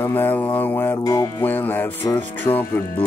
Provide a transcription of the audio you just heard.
That long white rope when that first trumpet blew.